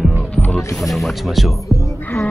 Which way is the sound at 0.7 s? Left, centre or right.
Centre.